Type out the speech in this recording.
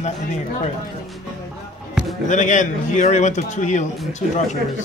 Not hitting a crit. But then again, he already went to 2 heal and 2 draw triggers.